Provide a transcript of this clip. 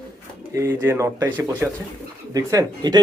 এই যে নটটা এসে বসে আছে, দেখছেন? এটাই।